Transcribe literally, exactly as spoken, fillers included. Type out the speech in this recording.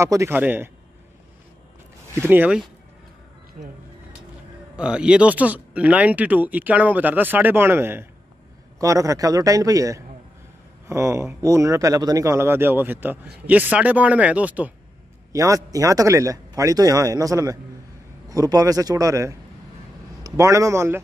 आपको दिखा रहे हैं। कितनी है भाई? आ, ये दोस्तों नाइन्टी टू इक्यानवे बता रहा था, साढ़े बानवे है। कहाँ रख रखा है? टाइन पे ही है। हाँ, वो उन्होंने पहले पता नहीं कहाँ लगा दिया होगा फिर। ये साढ़े बानवे है दोस्तों, यहाँ यहाँ तक ले ले, फाड़ी तो यहाँ है नस्ल में, खुरपा वैसे चौड़ा रहे, बानवे मान ले।